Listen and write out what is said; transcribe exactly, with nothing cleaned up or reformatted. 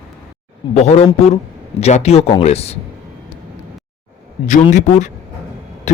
বহরমপুর জাতীয় কংগ্রেস। জঙ্গিপুর।